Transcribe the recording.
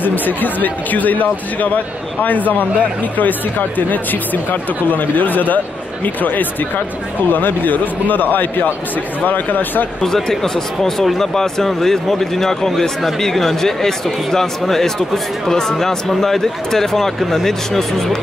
128 ve 256 GB. Aynı zamanda micro SD kart yerine çift sim kart da kullanabiliyoruz ya da micro SD kart kullanabiliyoruz. Bunda da IP68 var arkadaşlar. Burada Teknosa sponsorluğunda Barcelona'dayız. Mobil Dünya Kongresi'nden bir gün önce S9 lansmanı ve S9 Plus'ın lansmanındaydık. Telefon hakkında ne düşünüyorsunuz? Bu